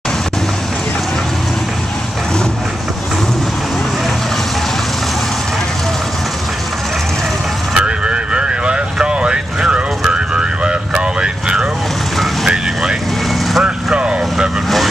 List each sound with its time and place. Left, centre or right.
7.7 s vehicle: centre
13.5 s vehicle: centre
13.9 s vehicle: centre